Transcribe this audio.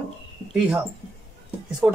T half. इसको।